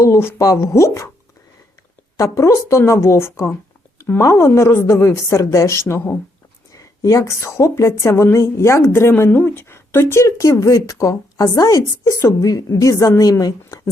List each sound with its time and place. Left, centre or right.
0.0 s a woman's voice: left
2.1 s a woman's voice: left